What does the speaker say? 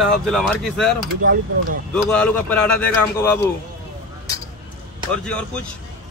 Half দিলাম। আর কি sir? দো आलू का पराठा देगा हमको बाबू। और जी और कुछ?